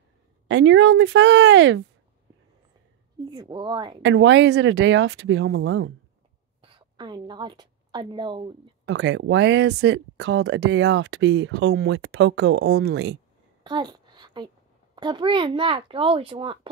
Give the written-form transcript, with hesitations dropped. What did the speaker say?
And you're only 5. He's 1. And why is it a day off to be home alone? I'm not alone. Okay, why is it called a day off to be home with Poco only? Because Capri and Max always want